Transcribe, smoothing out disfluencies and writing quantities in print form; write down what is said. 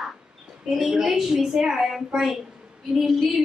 In English we say I am fine. In Hindi.